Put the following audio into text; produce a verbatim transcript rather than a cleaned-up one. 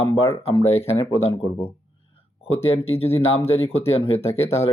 Number আমরা এখানে প্রদান করব। খতিয়ানটি যদি নামজারি খতিয়ান হয়ে থাকে, তাহলে।